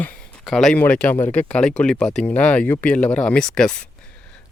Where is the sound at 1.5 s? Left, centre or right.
Centre.